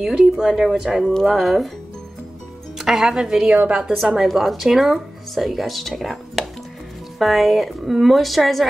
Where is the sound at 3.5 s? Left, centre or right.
Right.